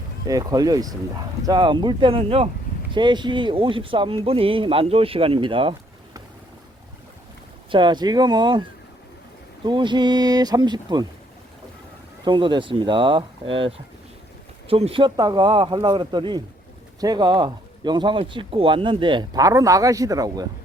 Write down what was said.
걸려 있습니다. 자, 물때는요, 3시 53분이 만조 시간입니다. 자, 지금은 2시 30분 정도 됐습니다. 좀 쉬었다가 하려고 그랬더니 제가 영상을 찍고 왔는데 바로 나가시더라고요.